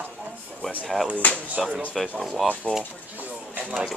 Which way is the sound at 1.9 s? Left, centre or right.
Centre.